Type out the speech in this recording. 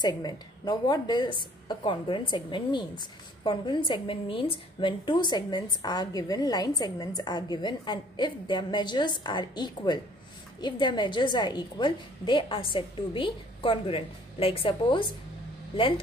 Segment. Now what does a congruent segment means? Congruent segment means when two segments are given, line segments are given, and if their measures are equal, they are said to be congruent. Like suppose length